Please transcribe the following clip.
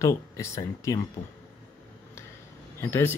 Está en tiempo. Entonces,